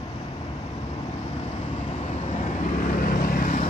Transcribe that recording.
(no speech)